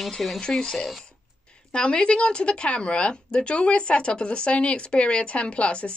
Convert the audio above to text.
too intrusive. Now moving on to the camera, the dual rear setup of the Sony Xperia 10 Plus is